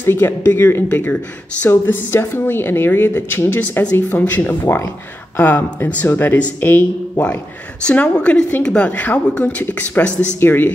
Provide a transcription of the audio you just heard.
They get bigger and bigger. So this is definitely an area that changes as a function of y. And so that is AY. So now we're going to think about how we're going to express this area.